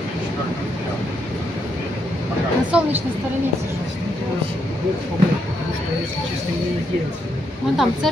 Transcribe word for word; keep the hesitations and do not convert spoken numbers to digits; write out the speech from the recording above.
На солнечной стороне сижу. Бог помог, потому что я, если честно, не надеялся. Вон там.